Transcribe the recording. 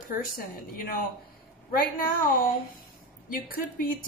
Person, you know, right now you could be